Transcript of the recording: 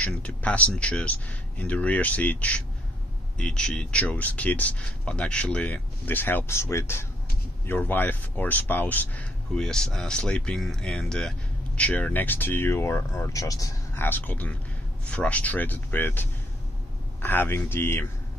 To passengers in the rear seat, e.g. chose kids, but actually this helps with your wife or spouse who is sleeping in the chair next to you, or just has gotten frustrated with having the